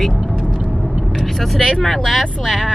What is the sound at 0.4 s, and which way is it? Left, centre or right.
Vehicle, centre.